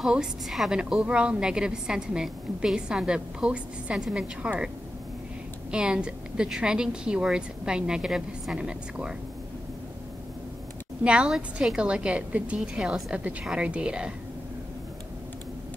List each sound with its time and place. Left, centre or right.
0.0 s a woman's voice: centre
5.7 s a woman's voice: centre
11.1 s a woman's voice: centre
12.5 s a woman's voice: centre